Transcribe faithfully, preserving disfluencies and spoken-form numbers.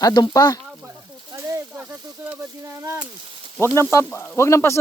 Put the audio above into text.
Ah, doon pa. Ale, basta tutula ba dinanan? Wag nang pa, wag nang.